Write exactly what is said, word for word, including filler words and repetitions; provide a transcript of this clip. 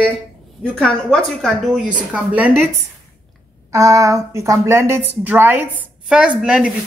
You can, what you can do is you can blend it. Uh, you can blend it, dry it. First blend it.